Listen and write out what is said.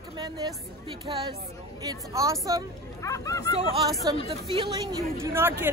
Recommend this because it's awesome. So awesome. The feeling you do not get.